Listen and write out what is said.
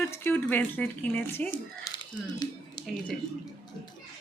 Cute bracelet কিনেছি। এই যে।